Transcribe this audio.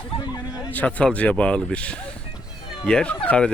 Çatalca'ya bağlı bir yer. Karadeniz.